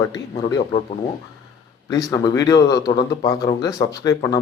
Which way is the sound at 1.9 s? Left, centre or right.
Centre.